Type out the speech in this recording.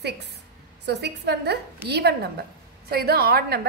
6. So 6 வந்து even number. So இது odd number.